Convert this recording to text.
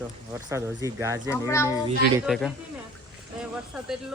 તો વરસાદ હજી ગાજે ને એવી ને એવી વીજળી થઈ કે. વરસાદ એટલો.